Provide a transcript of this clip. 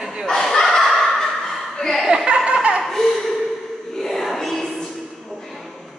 Do it. Okay. Yeah, beast. Okay.